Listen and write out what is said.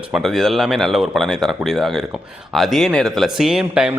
பண்ணுறது, இதெல்லாமே நல்ல ஒரு பலனை தரக்கூடியதாக இருக்கும். அதே நேரத்தில் சேம் டைமில்.